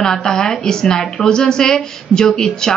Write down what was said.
बनाता है इस नाइट्रोजन से, जो कि